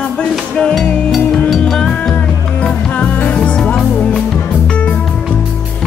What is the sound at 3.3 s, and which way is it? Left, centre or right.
Music, centre.